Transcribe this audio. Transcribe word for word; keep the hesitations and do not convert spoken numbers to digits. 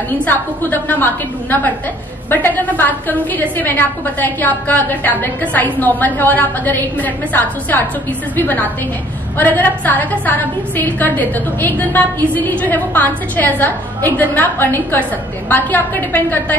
Means आपको खुद अपना मार्केट ढूंढना पड़ता है। बट अगर मैं बात करूं कि जैसे मैंने आपको बताया कि आपका अगर टैबलेट का साइज नॉर्मल है और आप अगर एक मिनट में सात सौ से आठ सौ पीसेस भी बनाते हैं और अगर आप सारा का सारा भी सेल कर देते हो तो एक दिन में आप इजीली जो है वो पांच से छह हजार एक दिन में आप अर्निंग कर सकते हैं। बाकी आपका डिपेंड करता है।